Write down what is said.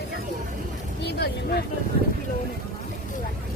นี่เบิร์หนึ่ง กิโลหนึ่ง